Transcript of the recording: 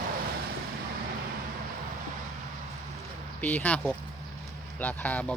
ปี 56 ราคาเ